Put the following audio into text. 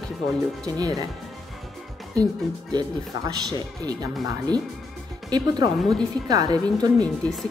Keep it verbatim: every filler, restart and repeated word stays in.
Che voglio ottenere in tutte le fasce e i gambali, e potrò modificare eventualmente i